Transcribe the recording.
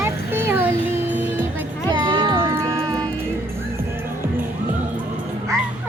Happy Holy बच्चा।